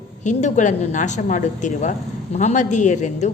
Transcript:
ಹಿಂದೂಗಳನ್ನು ನಾಶ ಮಾಡುತ್ತಿರುವ ಮಹಮ್ಮದೀಯರೆಂದು.